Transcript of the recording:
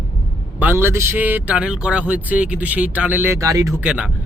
বাংলাদেশে টানেল করা হয়েছে, কিন্তু সেই টানেলে গাড়ি ঢুকে না।